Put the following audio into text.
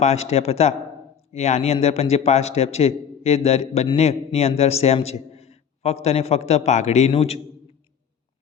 પાંચ સ્ટેપ હતા એ આની અંદર પણ જે પાંચ સ્ટેપ છે એ બંનેની અંદર સેમ છે. ફક્ત અને ફક્ત પાઘડીનું જ.